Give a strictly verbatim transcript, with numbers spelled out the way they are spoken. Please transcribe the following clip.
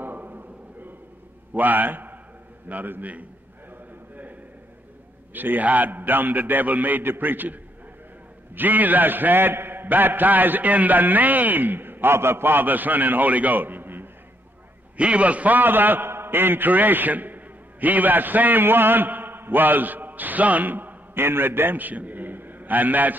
Why? Not his name. See how dumb the devil made the preachers? Jesus said, baptize in the name of the Father, Son, and Holy Ghost. Mm-hmm. He was Father in creation. He, that same one, was Son in redemption. Mm-hmm. And that